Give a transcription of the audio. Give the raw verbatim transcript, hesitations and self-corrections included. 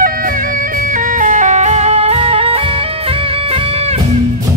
(no speech)